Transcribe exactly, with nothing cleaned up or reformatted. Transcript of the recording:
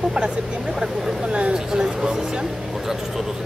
Para septiembre, para cumplir con la, con la disposición. Contratos todos.